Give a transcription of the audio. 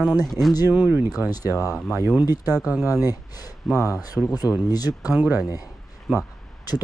のね、エンジンオイルに関しては、まあ4リッター缶がね、まあそれこそ20缶ぐらいね、まあ中途